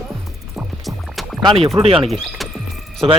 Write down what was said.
കാണിക്ക്, ഫ്രൂട്ടി കാണിക്ക്. സോ.